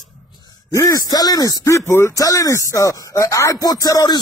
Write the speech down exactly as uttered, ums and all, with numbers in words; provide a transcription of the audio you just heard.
He is telling his people, telling his uh, uh, I P O terrorist.